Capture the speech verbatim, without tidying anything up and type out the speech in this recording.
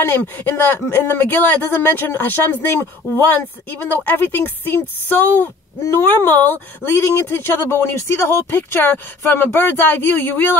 In the in the Megillah, it doesn't mention Hashem's name once, even though everything seemed so normal leading into each other. But when you see the whole picture from a bird's eye view, you realize.